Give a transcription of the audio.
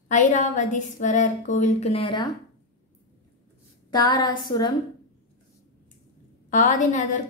ஐராவதீஸ்வரர் கோவிலுக்கு நேராக, தாராசுரம் ஆதிநாதர்.